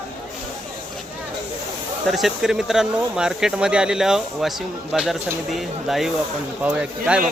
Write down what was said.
तर शेतकरी मित्रांनो, मार्केटमध्ये आलेल्या आहो. वाशिम बाजार समिती लाईव्ह आपण पाहूया की काय.